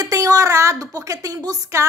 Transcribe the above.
Tem orado, porque tem buscado.